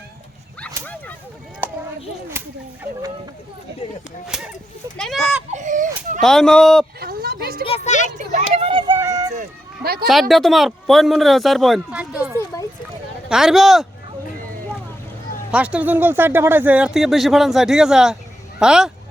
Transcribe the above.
Time up. চারটা তোমার point মনে রাখো, 4 পয়েন্ট। আরবে ফার্স্টের জন গোল চারটা ফাটাইছে, এর থেকে বেশি ফাটান চাই, ঠিক আছে? হ্যাঁ।